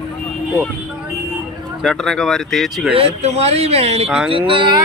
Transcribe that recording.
ഓ, ചേട്ടനൊക്കെ വാരി തേച്ച് കഴിഞ്ഞു. അങ്ങ്.